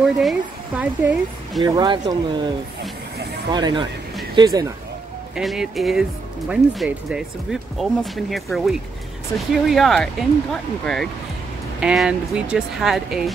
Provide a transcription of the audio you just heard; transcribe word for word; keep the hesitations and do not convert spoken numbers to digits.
Four days? Five days? We arrived on the Friday night, Tuesday night. And it is Wednesday today, so we've almost been here for a week. So here we are in Gothenburg, and we just had a